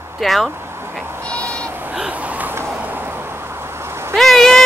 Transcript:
Down? Okay. There he